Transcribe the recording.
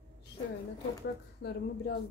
Şöyle topraklarımı biraz